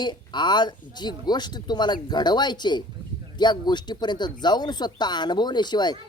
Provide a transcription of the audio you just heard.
आज जी गोष्ट तुम्हाला घडवायची त्या गोष्टीपर्यंत जाऊन स्वतः अनुभवल्याशिवाय.